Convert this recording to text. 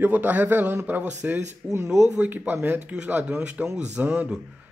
Eu vou estar revelando para vocês o novo equipamento que os ladrões estão usando.